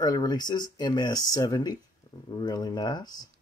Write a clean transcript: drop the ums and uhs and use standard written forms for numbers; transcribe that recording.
Early releases, MS-70, really nice.